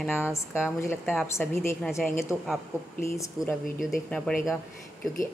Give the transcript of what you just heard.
शहनाज का। मुझे लगता है आप सभी देखना चाहेंगे, तो आपको प्लीज़ पूरा वीडियो देखना पड़ेगा, क्योंकि।